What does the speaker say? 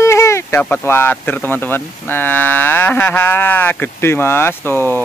Dapat wader teman-teman. Nah, gede mas tuh.